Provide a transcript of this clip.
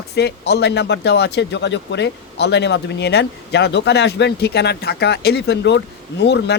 বক্সে online number দেওয়া আছে, যোগাযোগ করে অনলাইনের মাধ্যমে নিয়ে নেন। যারা দোকানে আসবেন, ঠিকানা ঢাকা এলিফেন্ট রোড, নূর।